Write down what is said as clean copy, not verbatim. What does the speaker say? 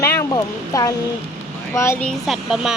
แม่ของผมตอน บริษัทประมาณ